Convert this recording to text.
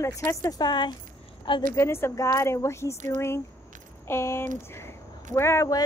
To testify of the goodness of God and what He's doing and where I was.